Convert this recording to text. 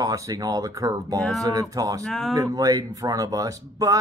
Tossing all the curveballs that have been laid in front of us, but.